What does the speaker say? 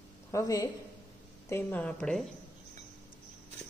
હવે તેમાં આપણે